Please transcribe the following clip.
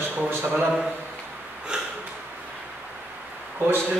Koht Lapalap, Koht.